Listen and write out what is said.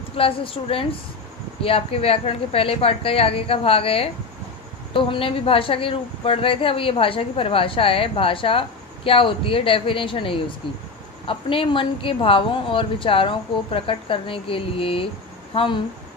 Class students, ये आपके व्याकरण के पहले पार्ट का ही आगे का भाग है। तो हमने अभी भाषा के रूप पढ़ रहे थे, अब ये भाषा की परिभाषा है। भाषा क्या होती है, डेफिनेशन है ये उसकी। अपने मन के भावों और विचारों को प्रकट करने के लिए हम